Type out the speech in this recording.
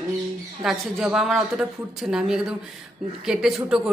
গাছের জবা আমার অতটা ফুটছে না, আমি একদম কেটে ছোট।